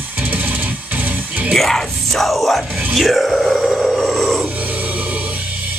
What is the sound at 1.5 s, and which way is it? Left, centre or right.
Music, centre.